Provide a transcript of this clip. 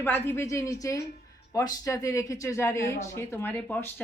বাঁধিবে যে নিচে, পশ্চাতে রেখেছ যারে, সে তোমারে পশ্চাতে।